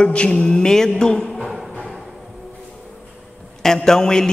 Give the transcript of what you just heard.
De medo, então ele